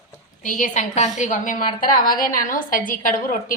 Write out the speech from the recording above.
ಹೀಗೆ ಸಂಕ್ರಾಂತಿಗೆ ಒಮ್ಮೆ ಮಾಡ್ತಾರೆ. ಅವಾಗೇ ನಾನು ಸಜ್ಜಿ ಕಡುಬು ರೊಟ್ಟಿ.